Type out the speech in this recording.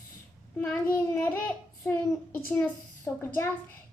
Mandalinleri suyun içine sokacağız.